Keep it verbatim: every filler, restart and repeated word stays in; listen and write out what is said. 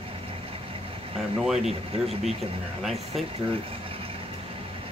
I have no idea, but there's a beacon there, and I think there.